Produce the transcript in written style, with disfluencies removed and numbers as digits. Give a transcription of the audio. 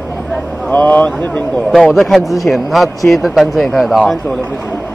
哦，你是苹果。对，我在看之前，他接的单针也看得到。安卓的不行。